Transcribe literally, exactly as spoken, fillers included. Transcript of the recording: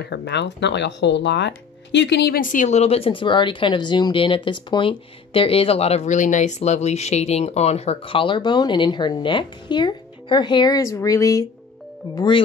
Her mouth, not like a whole lot. You can even see a little bit, since we're already kind of zoomed in at this point, there is a lot of really nice, lovely shading on her collarbone and in her neck here. Her hair is really, really